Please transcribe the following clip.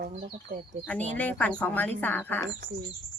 อันนี้เลขฝันของมาริสาค่ะ FC